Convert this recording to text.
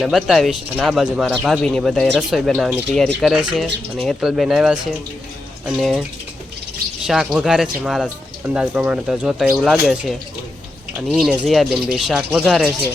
બતાવીશ. અને આ બાજુ મારા ભાભીની બધા રસોઈ બનાવવાની તૈયારી કરે છે અને હેતલબેન આવ્યા છે અને શાક વઘારે છે. મારા અંદાજ પ્રમાણે તો જોતા એવું લાગે છે. અને એને જયાબેન બે શાક વઘારે છે.